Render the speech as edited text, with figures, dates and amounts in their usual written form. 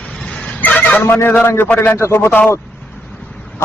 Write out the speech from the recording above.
सन्माननीय जरांगे पाटील यांच्या सोबत आहोत.